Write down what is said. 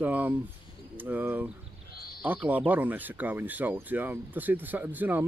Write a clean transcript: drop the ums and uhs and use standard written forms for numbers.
Aklā baronese, kā viņu sauc, jā. Tas ir, zinām,